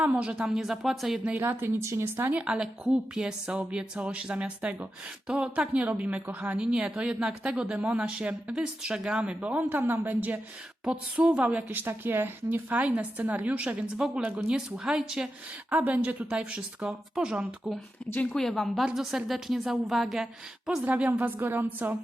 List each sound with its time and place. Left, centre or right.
0.0 s speech: centre
1.2 s speech: right
2.3 s a woman's voice: centre
15.7 s a woman's voice: right
18.3 s a woman's voice: centre
20.8 s a woman's voice: right